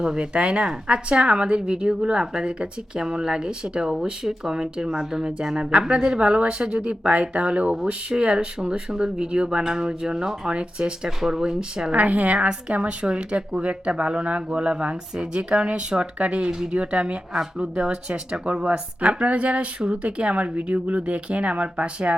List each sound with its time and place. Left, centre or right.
0.0 s speech: right
6.8 s speech: right
9.5 s speech: centre
11.9 s speech: right